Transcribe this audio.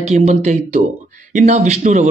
ಎಂಬಂತೆ ಇತ್ತು. ಇನ್ನ ವಿಷ್ಣುರವರು.